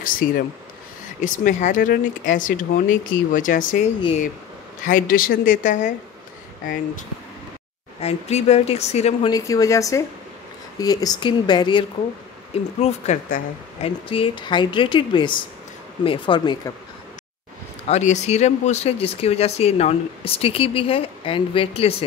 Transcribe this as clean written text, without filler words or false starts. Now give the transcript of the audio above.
Serum. इसमें hyaluronic acid होने की वजह से ये हाइड्रेशन देता है and prebiotic serum होने की वजह से ये स्किन बैरियर को इम्प्रूव करता है and create hydrated base में फॉर मेकअप। और ये सीरम बूस्ट है जिसकी वजह से ये नॉन स्टिकी भी है एंड वेटलेस है।